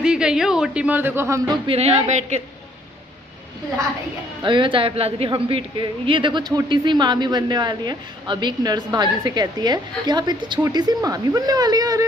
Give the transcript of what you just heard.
दी गई है ओटी में, और देखो हम लोग भी रहे यहाँ बैठ के। अभी मैं चाय पिला दी थी, हम भी के। ये देखो छोटी सी मामी बनने वाली है। अभी एक नर्स भाभी से कहती है कि आप इतनी छोटी सी मामी बनने वाली है, अरे।